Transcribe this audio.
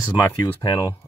This is my fuse panel.